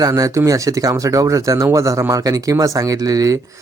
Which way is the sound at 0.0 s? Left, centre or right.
Right.